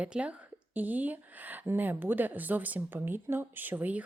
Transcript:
Петлях і не буде зовсім помітно, що ви їх.